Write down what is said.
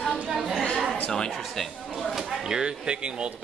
So interesting. You're picking multiple.